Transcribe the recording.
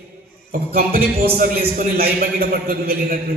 ఒక కంపెనీ పోస్టర్లు వేసుకొని లైవ్ బకెట్ పట్టుకొని వెళ్ళినటువంటి.